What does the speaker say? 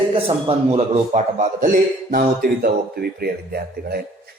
ಸಂಪನ್ಮೂಲಗಳು ಪಾಠ ಭಾಗದಲ್ಲಿ ನಾವು ತಿಳಿತಾ ಹೋಗ್ತೀವಿ ಪ್ರಿಯ ವಿದ್ಯಾರ್ಥಿಗಳೇ.